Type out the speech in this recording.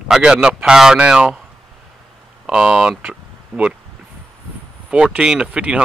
I got enough power now on with 14 to 1500